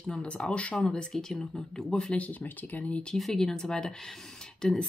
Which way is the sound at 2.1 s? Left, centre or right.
Left.